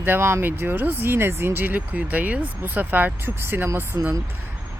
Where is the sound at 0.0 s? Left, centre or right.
Right.